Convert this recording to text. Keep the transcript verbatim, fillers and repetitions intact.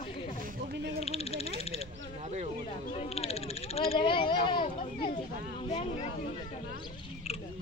অভিনগর বলবে না।